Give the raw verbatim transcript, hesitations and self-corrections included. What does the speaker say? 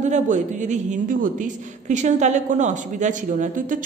বলি, তুই যদি হিন্দু হতিস, খ্রিস্টান, তাহলে কোনো অসুবিধা ছিল না, তুই তো।